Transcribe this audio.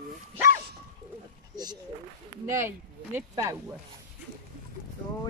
Nein, nicht bauen. So.